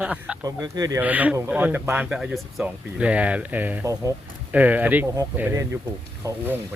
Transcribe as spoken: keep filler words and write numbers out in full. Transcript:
ผมก็คือเดียวแล้วเนาะผมก็ออกจากบ้านแต่อายุ สิบสอง ปี แหละเออ ป หก เอออันนี้ ป หกก็ไปเรียนอยู่ผูกเขาวง.